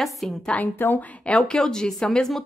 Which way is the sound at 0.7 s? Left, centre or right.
Left.